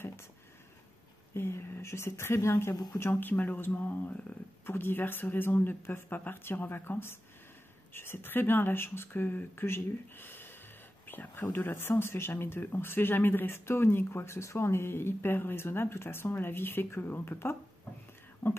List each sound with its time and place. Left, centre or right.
0.0 s a sound: left
1.3 s a woman's voice: left
3.0 s speech: left